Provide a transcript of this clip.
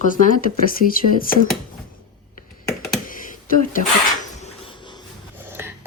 Знаєте, просвічується. То так от.